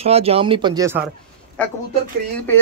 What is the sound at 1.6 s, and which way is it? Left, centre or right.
Speech, centre.